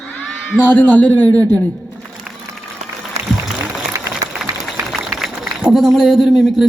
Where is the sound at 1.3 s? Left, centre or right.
Centre.